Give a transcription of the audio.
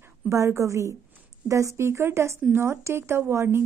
Bhargavi. The speaker does not take the warning.